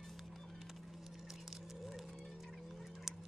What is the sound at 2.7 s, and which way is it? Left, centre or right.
Fowl, centre.